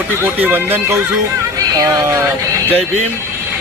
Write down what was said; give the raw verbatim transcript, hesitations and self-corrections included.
કોટી કોટી વંદન કહું છું. અ, જય ભીમ.